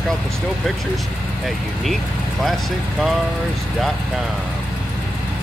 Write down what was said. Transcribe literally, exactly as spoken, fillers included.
Check out the still pictures at unique classic cars dot com.